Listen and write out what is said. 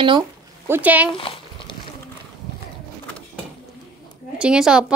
Anu, kucing. Kucingnya sapa?